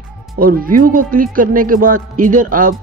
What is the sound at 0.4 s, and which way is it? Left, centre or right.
Speech, right.